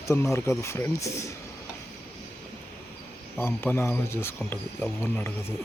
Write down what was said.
చూస్తున్నారు కదా ఫ్రెండ్స్, ఆమె పని ఆమె చేసుకుంటుంది, ఎవరిని అడగదు.